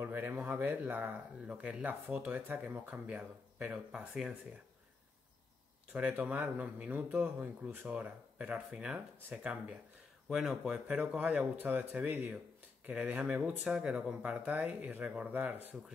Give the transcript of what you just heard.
Volveremos a ver lo que es la foto esta que hemos cambiado, pero paciencia. Suele tomar unos minutos o incluso horas, pero al final se cambia. Bueno, pues espero que os haya gustado este vídeo, que le deis a me gusta, que lo compartáis y recordar suscribiros.